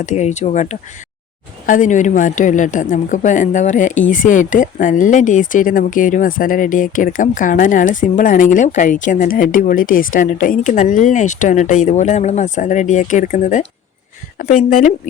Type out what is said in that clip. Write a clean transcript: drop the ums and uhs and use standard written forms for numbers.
കഴിച്ചു പോകാം കേട്ടോ. അതിനൊരു മാറ്റമില്ല കേട്ടോ. നമുക്കിപ്പോൾ എന്താ പറയുക, ഈസി ആയിട്ട് നല്ല ടേസ്റ്റി ആയിട്ട് നമുക്ക് ഈ ഒരു മസാല റെഡിയാക്കി എടുക്കാം. കാണാൻ ആൾ സിമ്പിളാണെങ്കിലും കഴിക്കാൻ നല്ല അടിപൊളി ടേസ്റ്റാണ് കേട്ടോ. എനിക്ക് നല്ല ഇഷ്ടമാണ് കേട്ടോ ഇതുപോലെ നമ്മൾ മസാല റെഡിയാക്കി എടുക്കുന്നത്. അപ്പോൾ എന്തായാലും.